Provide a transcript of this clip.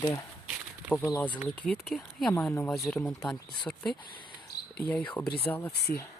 Де повилазили квітки, я маю на увазі ремонтантні сорти, я їх обрізала всі.